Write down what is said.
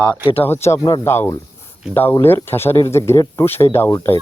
আর এটা হচ্ছে আপনার ডাউলের খেসারির যে গ্রেড 2 সেই ডাউলটা।